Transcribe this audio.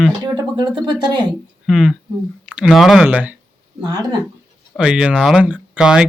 വെട്ടി വിട്ടപ്പോ കിളുത്തപ്പോ ഇത്രയായി. നാടനല്ലേ? നാടനാ. അയ്യ, നാടൻ.